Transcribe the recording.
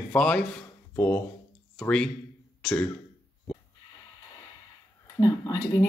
5, 4, 3, 2, 1. No, I'd be.